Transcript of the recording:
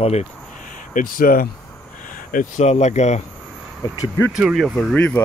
Call it. It's like a tributary of a river.